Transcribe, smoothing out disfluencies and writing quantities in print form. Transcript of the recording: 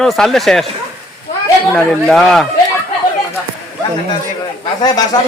ছাড়লে শেষ। ইন্না লিল্লাহ।